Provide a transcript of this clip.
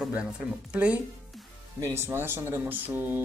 Problema, faremo play. Benissimo, adesso andremo su.